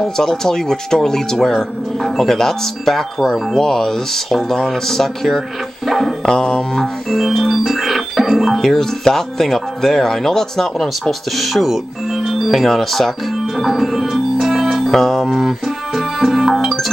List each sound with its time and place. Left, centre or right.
0.2 s speech: centre
5.9 s music: centre
6.2 s speech: centre
6.8 s organ: centre
8.5 s speech: centre
14.9 s music: centre
15.2 s music: centre